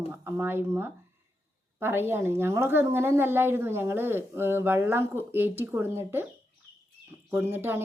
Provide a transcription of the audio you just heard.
അമ്മായിമ്മ പറയാണ്, ഞങ്ങളൊക്കെ ഇങ്ങനെയൊന്നല്ലായിരുന്നു, ഞങ്ങൾ വെള്ളം ഏറ്റി കൊടുന്നിട്ടാണ്.